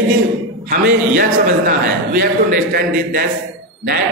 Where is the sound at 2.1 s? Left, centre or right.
Right.